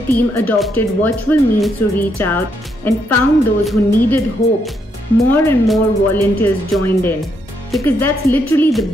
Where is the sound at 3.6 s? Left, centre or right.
Centre.